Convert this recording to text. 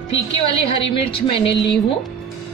फीकी वाली हरी मिर्च मैंने ली हूँ।